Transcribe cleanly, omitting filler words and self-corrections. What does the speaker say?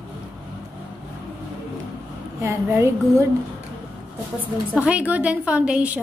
Yan, very good. Tapos dun sa Okay, good and foundation.